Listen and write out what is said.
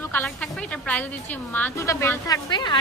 Colour থাকবে। এটার price দিচ্ছি মাত্র, দুটো বেল্ট থাকবে। আর